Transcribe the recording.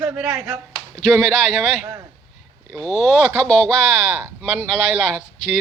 ช่วยไม่ได้ครับ ช่วยไม่ได้ใช่ไหม โอ้เขาบอกว่ามันอะไรล่ะฉีด